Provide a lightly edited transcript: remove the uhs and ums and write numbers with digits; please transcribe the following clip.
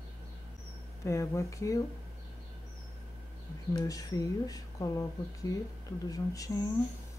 Pego aqui os meus fios, coloco aqui tudo juntinho.